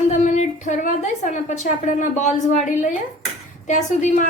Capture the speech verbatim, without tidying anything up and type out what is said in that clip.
પંદર મિનિટ ઠરવા દઈશ અને પછી આપણે એના બોલ્સ વાળી લઈએ. ત્યાં સુધીમાં.